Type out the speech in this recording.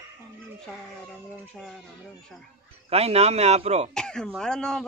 राम राम सा, राम राम सा, राम राम सा। काई नाम है आपरो? मारो नाम।